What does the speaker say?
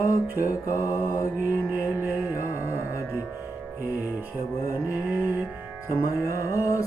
ರಕ್ಷಕಾಗಿ ನೆಲೆಯಾದಿ ಕೇಶವನೇ ಸಮಯ.